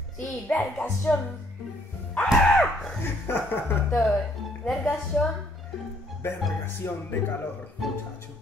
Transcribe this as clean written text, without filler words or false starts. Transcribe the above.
Sí, vergación. ¡Ah! Vergación. Vergación de calor, muchacho.